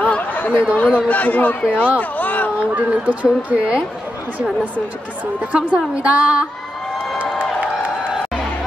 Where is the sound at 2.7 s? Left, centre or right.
Right.